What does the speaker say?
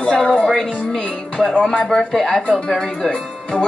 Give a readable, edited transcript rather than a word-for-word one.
Celebrating me, but on my birthday, I felt very good.